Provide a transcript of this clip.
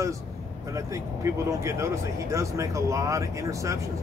And I think people don't get noticed that he does make a lot of interceptions.